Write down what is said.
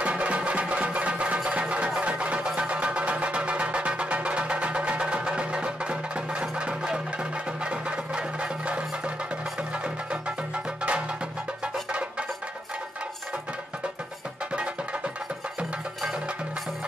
(no speech)